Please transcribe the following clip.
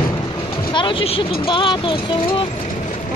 Короче, ще тут багато цього.